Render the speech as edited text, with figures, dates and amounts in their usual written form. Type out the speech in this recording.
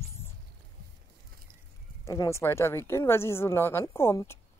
Ich muss weiter weggehen, weil sie so nah rankommt.